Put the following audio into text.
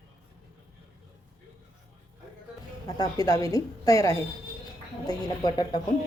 आता आपली दाबेली तयार आहे. आता हिला बटर टाकून.